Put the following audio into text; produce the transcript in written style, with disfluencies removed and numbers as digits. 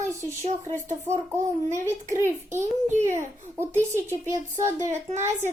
Що Христофор Колумб не відкрив Індію у 1519.